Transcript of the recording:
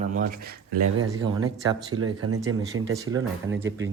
আমার ল্যাবে আজকে অনেক চাপ ছিল। এখানে যে মেশিনটা ছিল না, এখানে যে